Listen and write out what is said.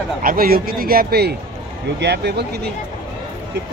अरे बघ, ह्यो किती गॅप आहे, ह्यो गॅप आहे बघ किती.